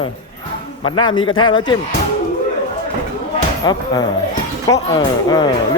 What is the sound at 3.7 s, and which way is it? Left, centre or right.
Speech, centre.